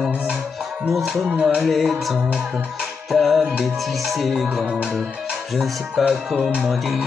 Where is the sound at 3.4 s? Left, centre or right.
Centre.